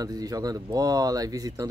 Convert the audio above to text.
Jogando bola e visitando.